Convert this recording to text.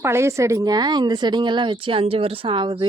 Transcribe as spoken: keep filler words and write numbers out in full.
பழைய செடிங்க. இந்த செடிங்கெல்லாம் வச்சு அஞ்சு வருஷம் ஆகுது.